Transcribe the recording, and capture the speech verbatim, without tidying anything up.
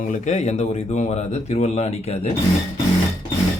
உங்களுக்கு எந்த ஒரு இதுவும் வராது, திருவல்லாம் அடிக்காது.